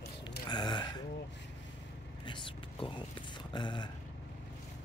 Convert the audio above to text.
Escop.